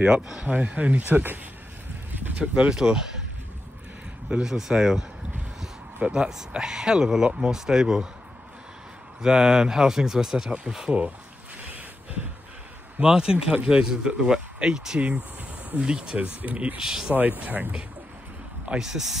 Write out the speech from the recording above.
Up. I only took the little sail, but that's a hell of a lot more stable than how things were set up before. Martin calculated that there were 18 litres in each side tank. I suspect